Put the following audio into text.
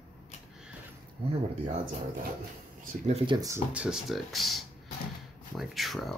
I wonder what the odds are of that. Significant statistics. Mike Trout.